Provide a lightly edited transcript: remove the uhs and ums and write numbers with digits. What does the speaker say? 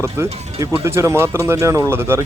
പുറത്ത് ഈ കുറ്റിച്ചിറ മാത്രം തന്നെയാണ് ഉള്ളത്.